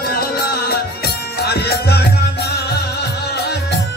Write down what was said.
বলার আরে জায়গা নাই।